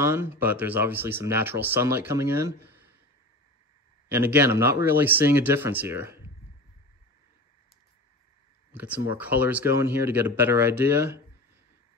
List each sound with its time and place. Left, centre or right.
0.0 s speech: centre
4.1 s speech: centre
8.7 s speech: centre